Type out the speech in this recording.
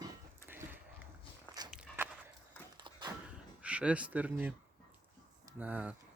Шестерні на.